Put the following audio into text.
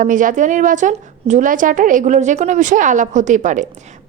আগামী জাতীয় নির্বাচন, জুলাই চার্টার, এগুলোর যে কোনো বিষয়ে আলাপ হতেই পারে।